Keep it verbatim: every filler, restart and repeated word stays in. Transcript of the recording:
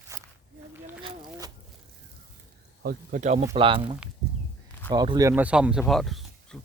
เขาเขาจะเอามาปลางมั้ง เขาเอาทุเรียนมาซ่อมเฉพาะ